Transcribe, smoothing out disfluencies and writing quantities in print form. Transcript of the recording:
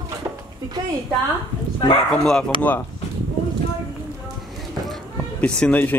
Fica aí, tá? Vamos lá, vamos lá, vamos lá. Piscina aí, gente.